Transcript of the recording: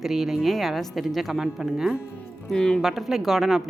தெரியலைங்க. யாராச்சும் தெரிஞ்சால் கமெண்ட் பண்ணுங்கள். Butterfly garden.